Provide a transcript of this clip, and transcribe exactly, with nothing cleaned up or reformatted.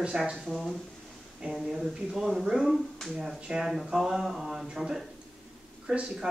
Saxophone, and the other people in the room, we have Chad McCullough on trumpet, Chris.